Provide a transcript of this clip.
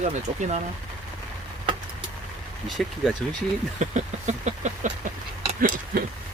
가면 쫓겨나나? 이 새끼가 정신이.